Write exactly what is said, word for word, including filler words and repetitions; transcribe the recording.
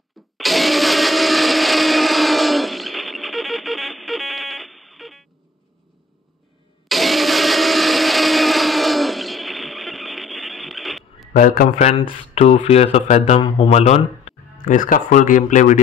Welcome friends to Fears of Fathom Home Alone. इसका full game play video.